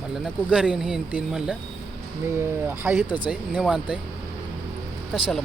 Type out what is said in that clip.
म्हणलं नको घरी येईन हे तीन, म्हणलं मी हा इथंच आहे, निवांत आहे, कशाला.